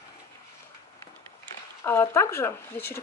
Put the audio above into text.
А также для